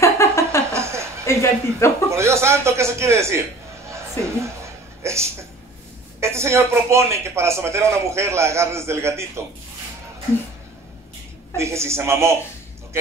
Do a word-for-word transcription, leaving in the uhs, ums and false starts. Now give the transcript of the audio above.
El gatito. Por Dios santo, ¿qué eso quiere decir? Sí. Este señor propone que para someter a una mujer la agarres del gatito. Dije, si se mamó.